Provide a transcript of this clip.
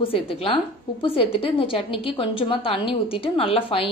உப்பு சேர்த்துக்கலாம். உப்பு சேர்த்துட்டு இந்த சட்னிக்கு கொஞ்சமாக தண்ணி ஊற்றிட்டு நல்லா ஃபைனாக.